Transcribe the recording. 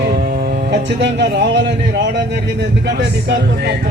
ఖచ్చితంగా రావాలని రావడం జరిగింది. ఎందుకంటే నికాల్పూర్.